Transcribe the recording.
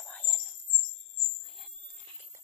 Ayan. Ayan. May nakita.